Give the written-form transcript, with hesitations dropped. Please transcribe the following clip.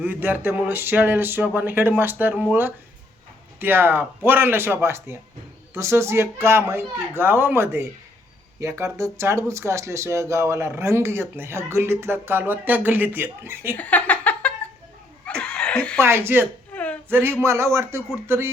विद्यार्थ्यामुळं शाळेला शोभा आणि हेडमास्टरमुळं त्या पोरांना शोभा असते. तसंच एक काम आहे की गावामध्ये एखादं चाडबुचका असल्याशिवाय गावाला रंग येत नाही. ह्या गल्लीतला कालवा त्या गल्लीत येत नाही. हे पाहिजेत. जर ही मला वाटतं कुठतरी.